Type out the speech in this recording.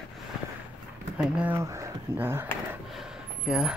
Right now, and yeah.